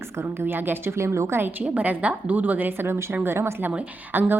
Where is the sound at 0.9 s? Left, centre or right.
Right.